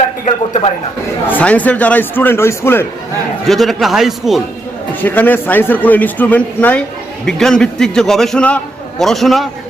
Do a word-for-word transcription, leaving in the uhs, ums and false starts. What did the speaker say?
Practical করতে পারি না। সায়েন্সের যারা স্টুডেন্ট ওই স্কুলের, যেহেতু এটা একটা হাই স্কুল, সেখানে সায়েন্সের কোনো ইনস্ট্রুমেন্ট নাই। বিজ্ঞান ভিত্তিক যে গবেষণা, পড়াশোনা।